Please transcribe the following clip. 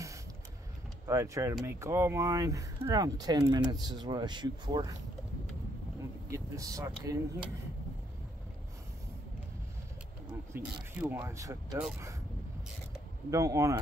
I try to make all mine around 10 minutes is what I shoot for. Let me get this sucker in here. I don't think my fuel line's hooked up. Don't want